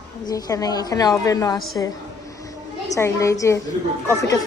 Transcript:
যেখানে এখানে ওভেনও আছে, চাইলে যে কফি টফি।